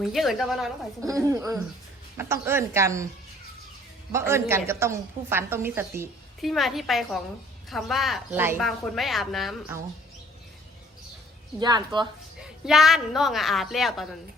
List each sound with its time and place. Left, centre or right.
0.0 s a woman's voice: centre
1.3 s a woman's voice: centre
4.1 s a woman's voice: centre
11.6 s a woman's voice: centre
12.4 s a woman's voice: centre